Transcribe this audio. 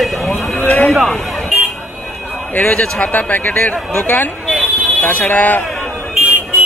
এই রয়েছে ছাতা প্যাকেটের দোকান। তাছাড়া।